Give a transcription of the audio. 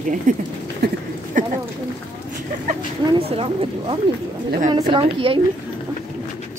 उन्होंने सलाम का जवाब नहीं दिया। उन्होंने सलाम किया ही नहीं।